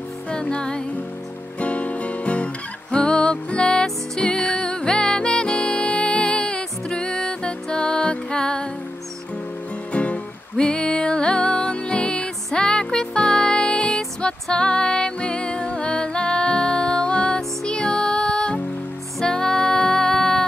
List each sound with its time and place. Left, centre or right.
0.3 s music: centre
1.6 s music: left
9.9 s music: left